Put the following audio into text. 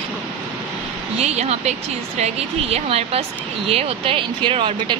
ये यहाँ पे एक चीज़ रह गई थी, ये हमारे पास ये होता है इंफीरियर ऑर्बिटल।